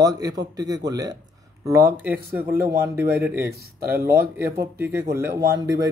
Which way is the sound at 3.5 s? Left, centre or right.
Right.